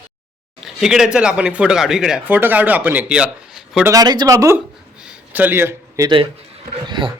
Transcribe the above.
इकडे चल, आपण एक फोटो काढू. इकडे फोटो काढू आपण एक. या, फोटो काढायचे बाबू. चल ये इथे ये. हा.